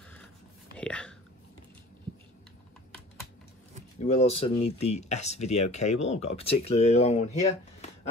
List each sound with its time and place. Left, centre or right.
0.7 s biting: centre
4.0 s speech: left